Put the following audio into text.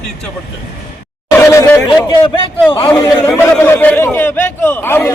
ಇಚ್ಛೆ ಪಡ್ತೇವೆ. ಬೇಕೇ ಬೇಕು, ಬೇಕೇ ಬೇಕು.